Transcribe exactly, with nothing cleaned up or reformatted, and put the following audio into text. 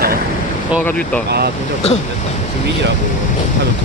어, 가지고 있다. 아, 동작 됐다. 주민이라고 하면.